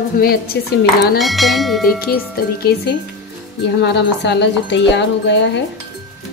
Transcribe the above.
हमें अच्छे से मिलाना है फ्रेंड। ये देखिए इस तरीके से ये हमारा मसाला जो तैयार हो गया है।